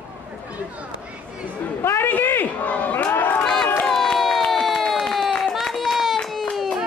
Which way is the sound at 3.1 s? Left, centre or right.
Left.